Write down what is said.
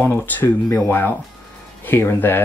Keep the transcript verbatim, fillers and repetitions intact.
One or two mil out here and there.